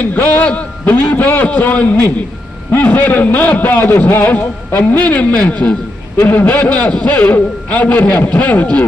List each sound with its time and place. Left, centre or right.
0.0 s a man's voice: left